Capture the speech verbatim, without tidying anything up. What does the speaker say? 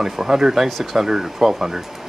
twenty-four hundred, ninety-six hundred, or twelve hundred.